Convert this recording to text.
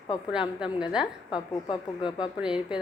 పప్పు రాముతాం కదా, పప్పు నేర్పే.